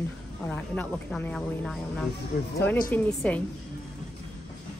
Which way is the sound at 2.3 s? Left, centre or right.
Left.